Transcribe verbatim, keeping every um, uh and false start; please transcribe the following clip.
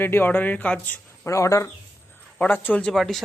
Already অর্ডারের কাজ, মানে অর্ডার অর্ডার চলছে পার্টির সাথে।